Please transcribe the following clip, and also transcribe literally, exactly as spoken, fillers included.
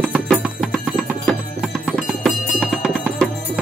(no speech)